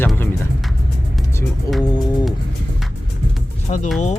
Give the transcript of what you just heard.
장소입니다. 지금 오, 차도.